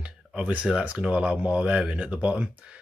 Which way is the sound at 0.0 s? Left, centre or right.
Right.